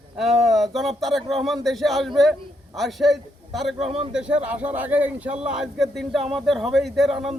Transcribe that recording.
জনাব তারেক রহমান দেশে আসবে। আর সেই তারেক রহমান দেশের আসার আগে ইনশাল্লাহ আজকের দিনটা আমাদের হবে ঈদের আনন্দ।